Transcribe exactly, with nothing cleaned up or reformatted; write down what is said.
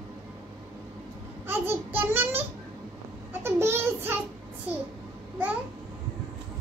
আজকে আমি একটা বিল খাচ্ছি।